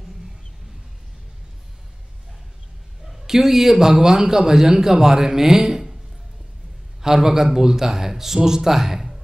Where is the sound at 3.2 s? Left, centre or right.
Centre.